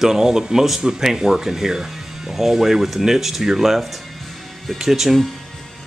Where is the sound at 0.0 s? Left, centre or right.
Centre.